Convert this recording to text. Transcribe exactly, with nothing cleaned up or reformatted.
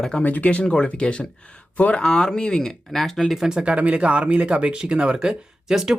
കടക്കാം. Education qualification for Army Wing, National Defence അക്കാഡമിയിലേക്ക്, ആർമിയിലേക്ക് അപേക്ഷിക്കുന്നവർക്ക് just.